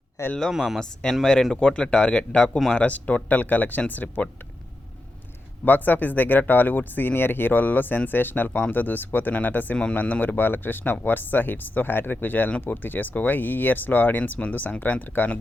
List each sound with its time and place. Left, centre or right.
0.2 s speech: left
0.5 s speech: centre
1.2 s speech: centre; by 4.3 s left
5.6 s speech: left
10.4 s speech: left